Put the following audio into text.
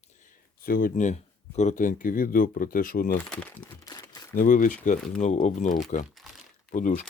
Сьогодні коротеньке відео про те, що у нас тут невеличка знову обновка. Подушка.